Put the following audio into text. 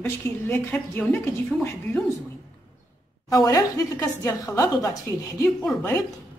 باش les crêpes ديالنا كتجي فيهم واحد اللون زوين. اولا خديت الكاس ديال الخلاط وضعت فيه الحليب والبيض.